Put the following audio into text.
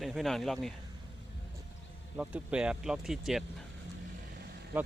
นี่พี่น้องนี่ล็อกนี่ ล็อกที่8ล็อกที่7ล็อก